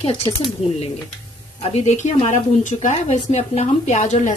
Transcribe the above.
अच्छे से भून लेंगे। अभी देखिए हमारा भून चुका है। अब इसमें अपना हम प्याज और लहसुन।